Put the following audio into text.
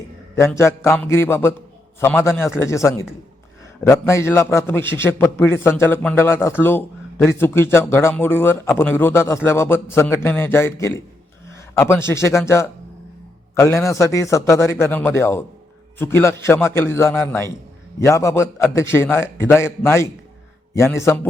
त्यांच्या कामगिरीबाबत समाधानी असल्याचे सांगितले. रत्नागिरी जिल्हा प्राथमिक शिक्षक पतपेढी संचालक मंडळात असलो तरी चुकीच्या घडामोडीवर आपण विरोधात असल्याबाबत संघटनेने जाहीर केले. आपण शिक्षकांच्या कल्याणासाठी सत्ताधारी पॅनलमध्ये आहोत. चुकीला क्षमा केली जाणार नाही. याबाबत अध्यक्ष हिदायत नाईक यांनी संपूर्ण.